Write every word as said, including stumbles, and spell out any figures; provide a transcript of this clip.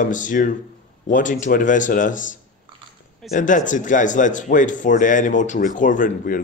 Comes here, wanting to advance on us. And that's it, guys. Let's wait for the animal to recover and we're